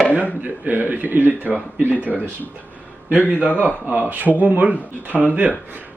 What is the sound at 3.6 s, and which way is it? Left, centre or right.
Speech, right.